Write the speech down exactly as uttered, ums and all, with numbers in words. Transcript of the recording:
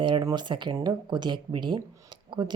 ಎರಡು ಮೂರು ಸೆಕೆಂಡು ಕುದಿಯೋಕ್ಕೆ ಬಿಡಿ. ಕುದಿ.